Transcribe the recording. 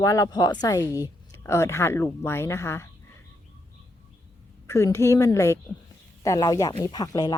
ว่าเราเพาะใส่ ถาดหลุมไว้นะคะ พื้นที่มันเล็ก แต่เราอยากมีผักหลายๆ